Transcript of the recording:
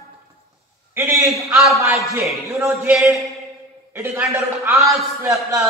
It is R by Z. You know Z, it is under root R square plus.